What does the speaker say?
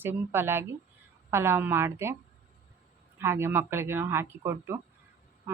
ಸಿಂಪಲಾಗಿ ಪಲಾವ್ ಮಾಡಿದೆ. ಹಾಗೆ ಮಕ್ಕಳಿಗೆ ಹಾಕಿಕೊಟ್ಟು.